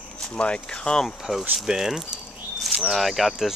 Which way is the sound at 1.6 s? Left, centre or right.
Centre.